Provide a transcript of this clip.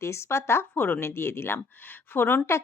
তেজপাতা ফোড়নে দিয়ে দিলাম। ফোড়নটা।